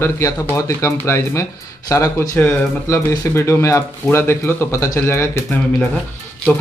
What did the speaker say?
Order किया था बहुत ही कम प्राइस में। सारा कुछ मतलब इस वीडियो में आप पूरा देख लो तो पता चल जाएगा कितने में मिला था। तो।